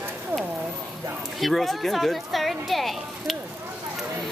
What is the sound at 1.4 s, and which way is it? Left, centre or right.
Speech, centre.